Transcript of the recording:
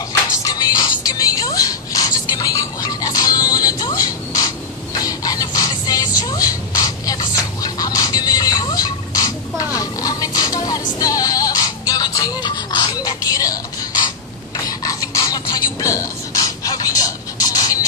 Just give me you, just give me you, just give me you. That's all I wanna do. And if what they say is true, if it's true, I'ma give it to you. I may take a lot of stuff, guaranteed I can back it up. I think I'ma call you bluff. Hurry up, I'm waiting.